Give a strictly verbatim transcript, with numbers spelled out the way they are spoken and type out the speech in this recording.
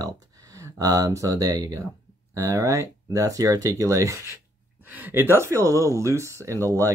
Helped. Um, so there you go. All right, that's your articulation. It does feel a little loose in the leg.